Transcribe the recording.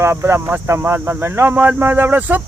બધા મસ્ત મસ્ત મસ્ત નો મસ્ત મસ્ત આપણે.